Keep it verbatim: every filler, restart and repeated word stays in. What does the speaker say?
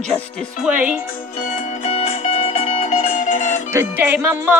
Just this way. The day my mama.